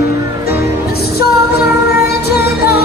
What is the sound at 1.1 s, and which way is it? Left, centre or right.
Music, left.